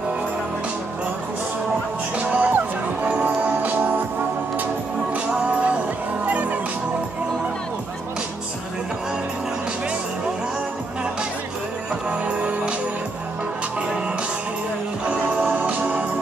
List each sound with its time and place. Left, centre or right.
2.1 s music: right
5.1 s music: right
12.1 s music: centre
15.0 s music: centre